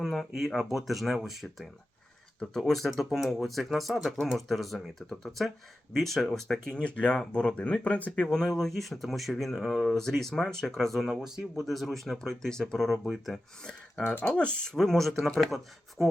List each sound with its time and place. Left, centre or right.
0.0 s speech: centre
6.8 s speech: centre
8.1 s speech: centre
12.9 s speech: centre
14.3 s speech: centre